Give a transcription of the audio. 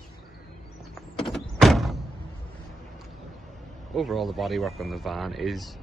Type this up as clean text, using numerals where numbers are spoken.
Overall, the bodywork on the van is